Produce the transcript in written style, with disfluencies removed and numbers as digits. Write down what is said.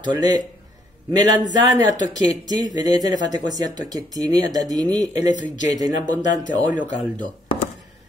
Le melanzane a tocchetti, vedete, le fate così a tocchettini, a dadini, e le friggete in abbondante olio caldo.